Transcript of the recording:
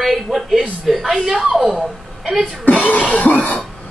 What is this? I know! And it's raining.